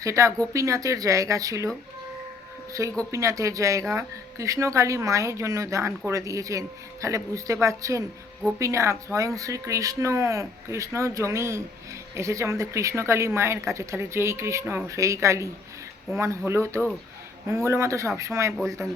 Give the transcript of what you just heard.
সেটা গোপীনাথের জায়গা ছিল। সেই গোপীনাথের জায়গা কৃষ্ণকালী মায়ের জন্য দান করে দিয়েছেন। তাহলে বুঝতে পারছেন, গোপীনাথ স্বয়ং শ্রীকৃষ্ণ, কৃষ্ণ জমি এসেছে আমাদের কৃষ্ণকালী মায়ের কাছে। তাহলে যেই কৃষ্ণ সেই কালী, প্রমাণ হলো তো। মঙ্গলমা তো সবসময় বলতেন।